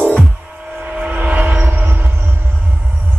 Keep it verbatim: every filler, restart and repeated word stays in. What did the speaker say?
(no speech)